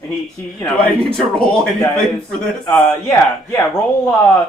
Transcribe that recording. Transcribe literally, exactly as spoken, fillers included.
And he, he you know. he- Do I need to roll anything is- for this? Uh, yeah, yeah. Roll. Uh,